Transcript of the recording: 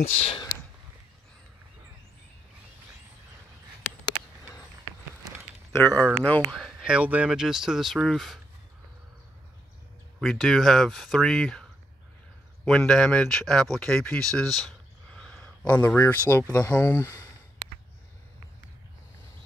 There are no hail damages to this roof. We do have 3 wind damage applique pieces on the rear slope of the home.